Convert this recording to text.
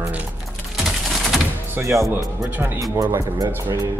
So you all look, we're trying to eat more like a Mediterranean.